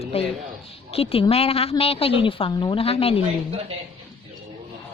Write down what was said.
ไป คิดถึงแม่นะคะ แม่ก็ยืนอยู่ฝั่งนู้นนะคะ แม่ลินลิน